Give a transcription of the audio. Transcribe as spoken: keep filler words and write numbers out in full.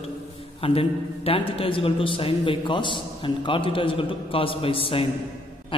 And then tan theta is equal to sin by cos and cot theta is equal to cos by sin.